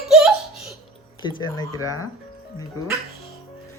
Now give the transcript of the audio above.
కిచెన్లోకి రా నీకు.